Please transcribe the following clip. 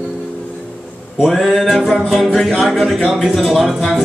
Whenever I'm hungry, I go to Gumby's, and a lot of times